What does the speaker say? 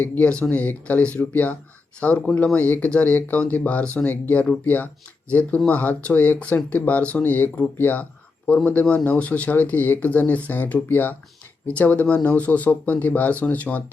1141 રૂપિયા, સાવરકુંડલામાં 1051થી 1211 રૂપિયા, જેતપુરમાં 761થી 1201 રૂપિયા, પોરબંદરમાં 940થી 1060 રૂપિયા, વિસાવદરમાં 954થી 1274.